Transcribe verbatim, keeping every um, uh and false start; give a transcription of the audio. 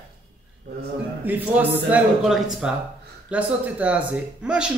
לפרוס ניילון על כל הרצפה, לעשות את הזה, מה.